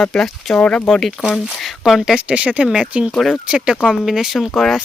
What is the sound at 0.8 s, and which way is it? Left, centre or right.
Speech, centre.